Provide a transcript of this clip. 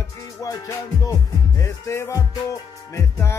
Aquí guachando, este vato me está.